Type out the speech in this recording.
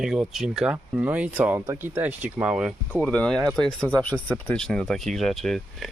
Odcinka. No i co? Taki teścik mały. Kurde, no ja to jestem zawsze sceptyczny do takich rzeczy.